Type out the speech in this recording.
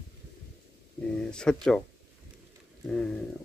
서쪽.